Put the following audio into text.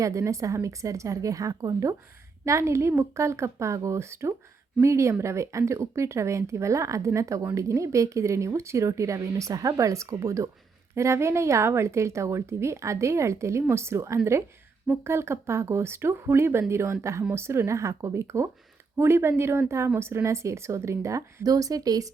ಅದನ್ನು ಸಹ ಮಿಕ್ಸರ್ ಜಾರ್ಗೆ ಹಾಕ್ಕೊಂಡು ನಾನಿಲ್ಲಿ 3/4 ಕಪ್ ಆಗುವಷ್ಟು ಮೀಡಿಯಮ್ ರವೆ, ಅಂದರೆ ಉಪ್ಪಿಟ್ಟು ರವೆ ಅಂತೀವಲ್ಲ, ಅದನ್ನು ತೊಗೊಂಡಿದ್ದೀನಿ. ಬೇಕಿದ್ರೆ ನೀವು ಚಿರೋಟಿ ರವೆನೂ ಸಹ ಬಳಸ್ಕೋಬೋದು. ರವೆನ ಯಾವ ಅಳತೆಯಲ್ಲಿ ತಗೊಳ್ತೀವಿ ಅದೇ ಅಳತೆಯಲ್ಲಿ ಮೊಸರು, ಅಂದರೆ 3/4 ಕಪ್ ಆಗುವಷ್ಟು ಹುಳಿ ಬಂದಿರುವಂತಹ ಮೊಸರನ್ನ ಹಾಕೋಬೇಕು. ಹುಳಿ ಬಂದಿರುವಂತಹ ಮೊಸರನ್ನ ಸೇರಿಸೋದ್ರಿಂದ ದೋಸೆ ಟೇಸ್ಟ್.